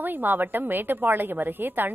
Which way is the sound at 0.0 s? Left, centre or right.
Right.